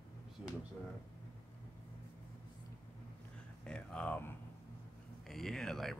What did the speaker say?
You see what I'm saying? And yeah, like